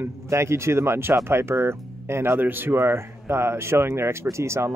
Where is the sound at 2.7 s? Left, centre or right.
Right.